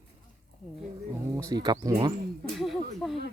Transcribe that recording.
โอ้สี่กลับหัว